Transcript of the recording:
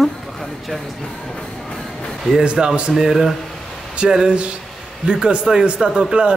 We gaan de challenge doen. Yes, dames en heren. Challenge. Lucas Castaignos staat al klaar.